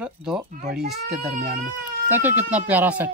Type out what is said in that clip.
दो बड़ी इसके दरमियान में। देखिए कितना प्यारा सेट।